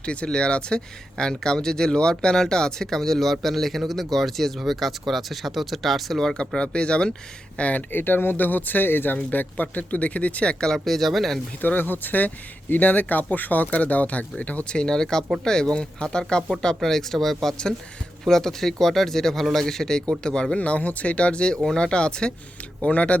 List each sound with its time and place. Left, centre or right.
0.0 s speech: left; by 6.3 s centre
6.3 s speech: left
7.6 s speech: left
7.9 s speech: left
9.1 s speech: left
10.8 s speech: centre
11.6 s speech: left
13.7 s speech: left
14.7 s speech: centre
20.6 s speech: left
22.8 s speech: left